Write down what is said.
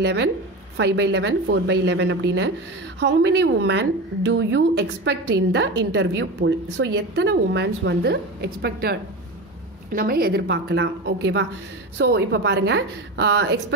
11, 5 by 11, 4 by 11 அப்படின்னு. How many women do you expect in the interview pool? So எத்தனை women's வந்து expected நம்ம எதிர்பார்க்கலாம், ஓகேவா? ஸோ இப்போ பாருங்கள், எக்ஸ்பெக்ட்.